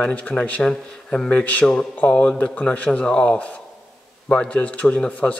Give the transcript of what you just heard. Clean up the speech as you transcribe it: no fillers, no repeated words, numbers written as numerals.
Manage connection and make sure all the connections are off by just choosing the first